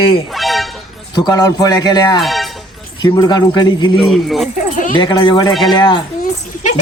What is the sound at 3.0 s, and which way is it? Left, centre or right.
Speech, centre.